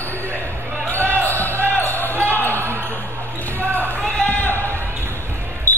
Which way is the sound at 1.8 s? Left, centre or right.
Left.